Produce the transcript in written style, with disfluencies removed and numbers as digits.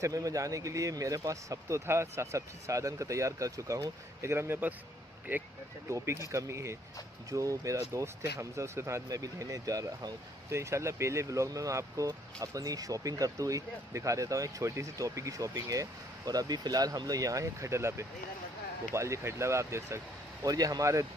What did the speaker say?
समय में जाने के लिए मेरे पास सब तो था, सब चीज़ साधन का तैयार कर चुका हूँ, लेकिन अब मेरे पास एक टोपी की कमी है। जो मेरा दोस्त है हमजा, उसके साथ मैं अभी लेने जा रहा हूँ। तो इंशाल्लाह पहले व्लॉग में मैं आपको अपनी शॉपिंग करते हुए दिखा देता हूँ। एक छोटी सी टोपी की शॉपिंग है। और अभी फ़िलहाल हम लोग यहाँ हैं खटला पे, भोपाल की खटला पे आप देख सकते हैं। और ये हमारे।